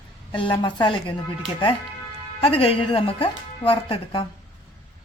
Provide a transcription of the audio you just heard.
എല്ലാം മസാലയ്ക്ക് ഒന്ന് പിടിക്കട്ടെ. അത് കഴിഞ്ഞിട്ട് നമുക്ക് വറുത്തെടുക്കാം.